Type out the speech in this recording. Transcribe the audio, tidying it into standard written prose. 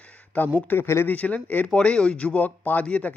তা মুখ থেকে ফেলে দিয়েছিলেন। এরপরেই ওই যুবক পা দিয়ে তাকে।